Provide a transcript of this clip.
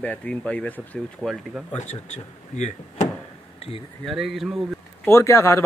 बेहतरीन पाइप है, सबसे उच्च क्वालिटी का। अच्छा, ये ठीक है यार, एक इसमें वो भी। और क्या खास?